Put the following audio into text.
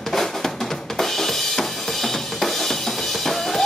(no speech)